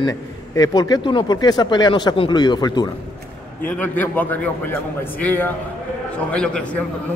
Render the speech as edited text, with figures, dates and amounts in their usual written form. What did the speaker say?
¿Por qué esa pelea no se ha concluido, Fortuna? Y yo todo el tiempo he querido pelear con García. Son ellos que siempre,